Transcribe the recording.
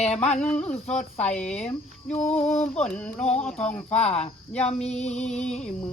มันสดใส อยู่บนโนท้องฟ้า อย่ามีมื